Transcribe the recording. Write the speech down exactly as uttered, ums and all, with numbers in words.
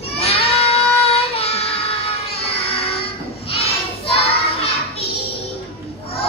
Na, na, na, I'm so happy.